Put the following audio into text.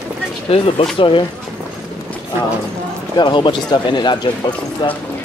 This is the bookstore here. Got a whole bunch of stuff in it, not just books and stuff.